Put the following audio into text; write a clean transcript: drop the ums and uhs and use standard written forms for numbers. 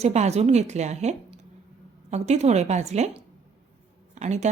भाजून घेतले आहेत, अगदी थोडे भाजले आणि त्या.